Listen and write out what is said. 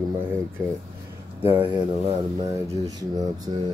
Get my hair cut down here in Atlanta, man. Just, you know what I'm saying?